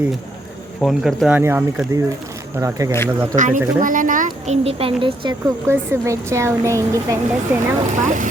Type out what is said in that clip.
Phone करतोय आणि आम्ही कधी राख्या घ्यायला जातोय त्याच्याकडे. आणि तुम्हाला ना इंडिपेंडन्सच्या खूप खूप शुभेच्छा. उद्या इंडिपेंडन्स आहे ना पप्पा?